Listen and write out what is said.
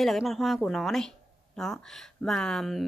Đây là cái mặt hoa của nó này. Đó. Và.